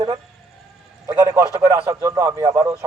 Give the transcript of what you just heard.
দেবেন। এখানে কষ্ট করে আসার জন্য আমি আবারও।